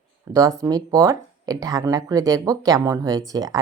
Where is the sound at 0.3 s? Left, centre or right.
Centre.